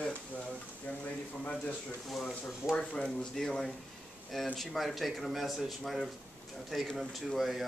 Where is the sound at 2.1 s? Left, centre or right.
Centre.